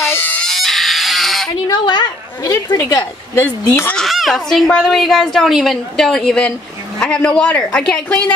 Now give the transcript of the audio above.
And you know what? You did pretty good. These are disgusting, by the way, you guys. Don't even. I have no water. I can't clean them.